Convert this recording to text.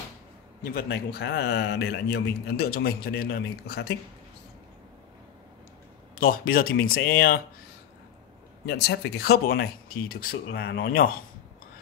Nhân vật này cũng khá là để lại nhiều mình ấn tượng cho mình, cho nên là mình cũng khá thích. Rồi, bây giờ thì mình sẽ nhận xét về cái khớp của con này thì thực sự là nó nhỏ.